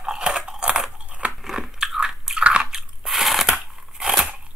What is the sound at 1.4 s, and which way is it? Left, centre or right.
Biting, centre.